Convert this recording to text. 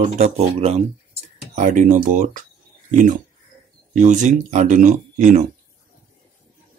The program Arduino board Uno using Arduino Uno.